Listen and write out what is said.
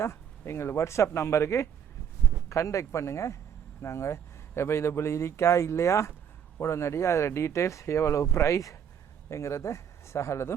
எங்கள் வாட்ஸ்அப் நம்பருக்கு கண்டெக்ட் பண்ணுங்கள். நாங்கள் அவைலபிள் இருக்கா இல்லையா, உடனடியாக அதில் டீட்டெயில்ஸ், எவ்வளோ ப்ரைஸ் எங்கிறத சகலதும்.